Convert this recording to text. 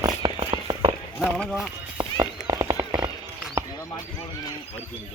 அண்ணா வணக்கம்.